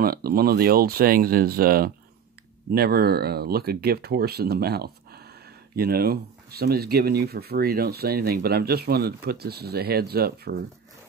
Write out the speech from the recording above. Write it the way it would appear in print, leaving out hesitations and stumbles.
One of the old sayings is never look a gift horse in the mouth. You know, somebody's giving you for free, don't say anything. But I just wanted to put this as a heads up for